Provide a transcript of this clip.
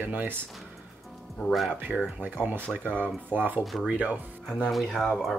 A nice wrap here, like almost like a falafel burrito. And then we have our